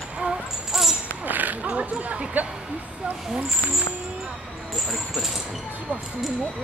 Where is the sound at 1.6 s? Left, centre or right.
Right.